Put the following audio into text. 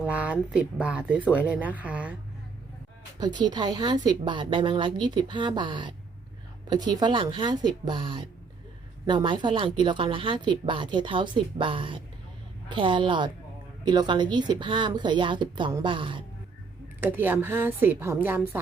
ล้าน 10 บาท สวยๆเลยนะคะ ผักชีไทย 50 บาท ใบแมงลัก 25 บาท ผักชีฝรั่ง 50 บาท หน่อไม้ฝรั่งกิโลกรัมละ 50 บาท เทเท้า 10 บาท แครอทกิโลกรัมละ 25 มะเขือยาว 12 บาท กระเทียม 50 หอมยำ